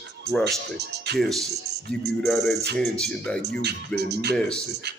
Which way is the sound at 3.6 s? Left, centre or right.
Right.